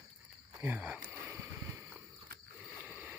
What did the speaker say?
Ya.